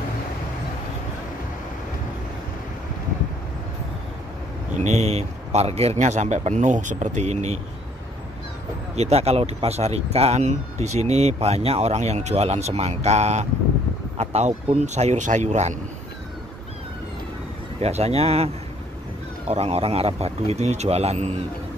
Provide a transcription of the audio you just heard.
Ini parkirnya sampai penuh seperti ini. Kita kalau di pasar ikan di sini banyak orang yang jualan semangka ataupun sayur-sayuran. Biasanya orang-orang Arab Baduy ini jualan.